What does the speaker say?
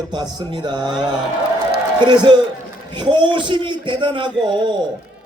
받습니다. 그래서 효심이 대단하고.